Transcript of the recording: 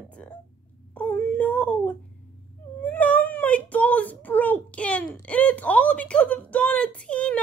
Oh no. Now my doll is broken, and it's all because of Donatina.